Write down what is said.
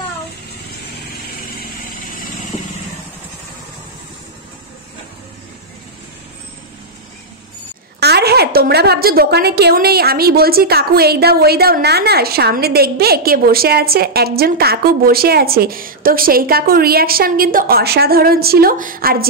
আর হ্যাঁ, তোমরা ভাবছো দোকানে কেউ নেই, আমি বলছি কাকু এই দাও ওই দাও, না না, সামনে দেখবে কে বসে আছে, একজন কাকু বসে আছে। তো সেই কাকুর রিয়াকশান কিন্তু অসাধারণ ছিল। আর